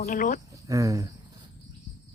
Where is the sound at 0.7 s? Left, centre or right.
Centre.